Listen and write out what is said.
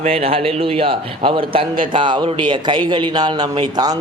ஆமென், ஹல்லேலூயா. அவர் அவருடைய கைகளினால் நம்மை தாங்க.